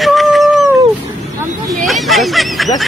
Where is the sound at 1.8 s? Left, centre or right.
Centre.